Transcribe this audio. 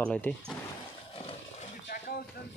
चालू आहे ते.